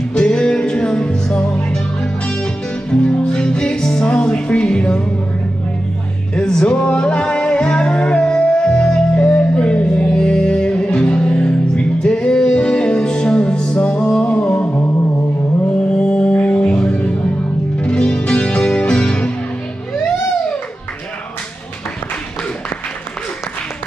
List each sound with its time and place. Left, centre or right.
0.1 s music: centre
6.3 s music: centre
14.6 s music: left
15.9 s music: left